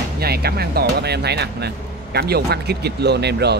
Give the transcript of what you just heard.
Như này cắm an toàn lắm anh em thấy nè, nè. Cắm vô phát kích kịch luôn em rồi.